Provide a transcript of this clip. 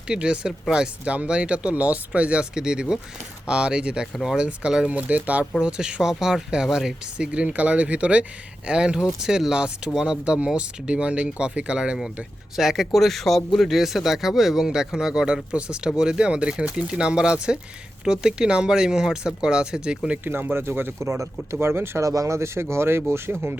ড্রেসের প্রাইস, জামদানিটা তো লস প্রাইসে আজকে দিয়ে দিব। আর এই যে দেখেন অরেঞ্জ কালারের মধ্যে, তারপর হচ্ছে সবার favourite sea green কালারের ভিতরে, অ্যান্ড হচ্ছে last one of the most demanding coffee কালারের মধ্যে। সো এক এক করে সবগুলো ড্রেসে দেখাবো এবং দেখানোর আগে অর্ডার প্রসেসটা বলে দিই। আমাদের এখানে তিনটি নাম্বার আছে, প্রত্যেকটি নাম্বার ইমো হোয়াটসঅ্যাপ করা আছে, যে কোনো একটি নাম্বারে যোগাযোগ করে অর্ডার করতে পারবেন। সারা বাংলাদেশে ঘরে বসে হোম।